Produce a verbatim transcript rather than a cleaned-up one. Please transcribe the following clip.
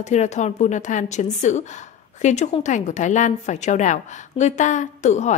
Theerathon Bunmathan trấn giữ, khiến cho khung thành của Thái Lan phải chao đảo. Người ta tự hỏi.